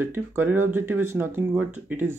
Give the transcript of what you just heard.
Career objective is nothing but it is.